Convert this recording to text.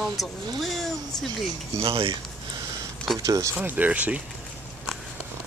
One's a little too big. No, you flip it to the side there, see?